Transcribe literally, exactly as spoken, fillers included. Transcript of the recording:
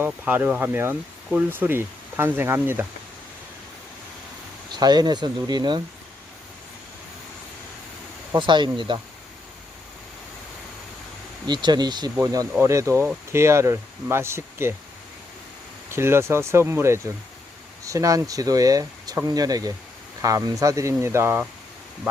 발효하면 꿀술이 탄생합니다. 자연에서 누리는 호사입니다. 이천이십오 년 올해도 대하를 맛있게 길러서 선물해준 신안지도의 청년에게 감사드립니다.